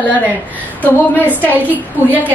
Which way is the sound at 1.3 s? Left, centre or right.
Left.